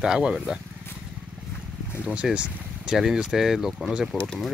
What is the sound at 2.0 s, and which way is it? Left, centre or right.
Speech, centre.